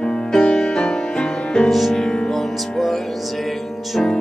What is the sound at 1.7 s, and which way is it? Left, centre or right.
Music, centre.